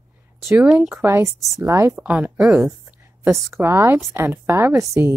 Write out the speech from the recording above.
During Christ's life on earth, the scribes and Pharisees